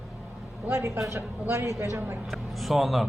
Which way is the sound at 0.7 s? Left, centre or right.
Right.